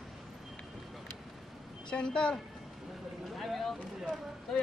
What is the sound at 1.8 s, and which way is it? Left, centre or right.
Speech, left.